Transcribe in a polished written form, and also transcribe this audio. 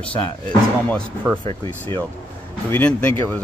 It's almost perfectly sealed. So we didn't think it was